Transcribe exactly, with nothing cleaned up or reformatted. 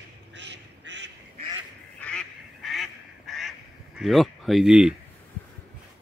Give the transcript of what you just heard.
Jo, Heidi.